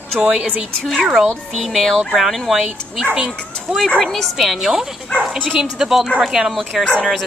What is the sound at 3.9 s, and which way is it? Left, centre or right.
Speech, centre.